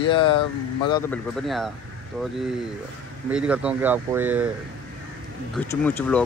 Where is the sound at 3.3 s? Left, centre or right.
Centre.